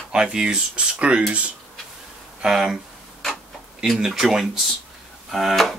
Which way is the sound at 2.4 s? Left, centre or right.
Centre.